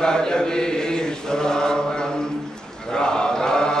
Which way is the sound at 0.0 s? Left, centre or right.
Centre.